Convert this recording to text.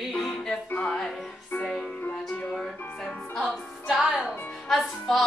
If I say that your sense of style's as far.